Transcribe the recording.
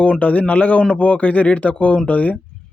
ఉంటుంది. నల్లగా ఉన్న పొగాకు అయితే రేటు తక్కువ ఉంటుంది.